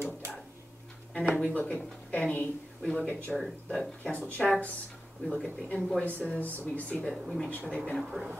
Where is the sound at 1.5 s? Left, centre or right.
Left; by 4.5 s centre.